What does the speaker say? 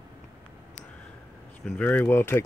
It's been very well taken.